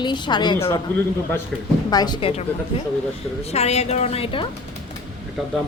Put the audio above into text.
11.5। সবগুলো কিন্তু 22 ক্যারেট। 22 ক্যারেটের মধ্যে। সবই 22 ক্যারেট। 11.5 আনা এটা। এটার দাম।